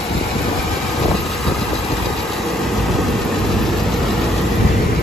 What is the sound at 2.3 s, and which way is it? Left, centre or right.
Vehicle, centre.